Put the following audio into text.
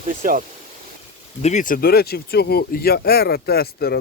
50. Дивіться, до речі, в цього ЯЕРа тестера.